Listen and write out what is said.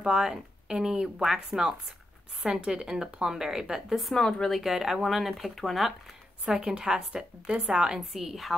Bought any wax melts scented in the Plumberry, but this smelled really good. I went on and picked one up so I can test this out and see how